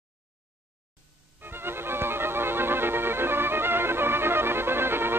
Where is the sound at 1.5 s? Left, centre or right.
Right.